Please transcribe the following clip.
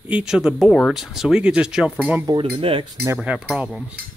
each of the boards, so we could just jump from one board to the next and never have problems.